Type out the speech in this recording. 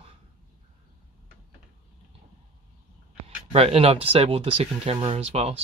Right, and I've disabled the second camera as well.